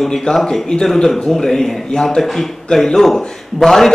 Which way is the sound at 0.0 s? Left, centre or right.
Centre.